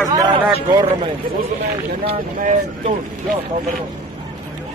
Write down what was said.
Միանակ գոռում ենք, ուզում ենք գնանք մեր տուն։